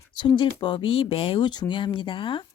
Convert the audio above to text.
손질법이 매우 중요합니다.